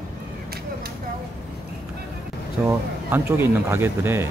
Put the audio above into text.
저 안쪽에 있는 가게들에